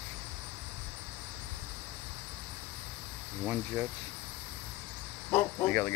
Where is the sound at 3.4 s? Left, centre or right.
Centre.